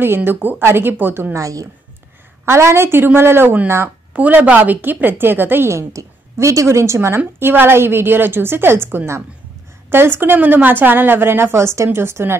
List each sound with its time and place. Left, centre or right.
0.0 s a woman's voice: right
1.3 s a woman's voice: right
2.4 s a woman's voice: right
4.1 s a woman's voice: right